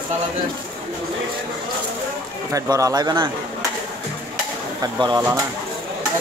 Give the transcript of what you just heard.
Fet boro ala íba na? Fet boro ala na?